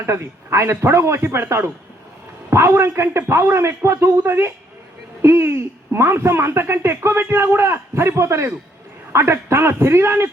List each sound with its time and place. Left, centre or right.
0.0 s speech: right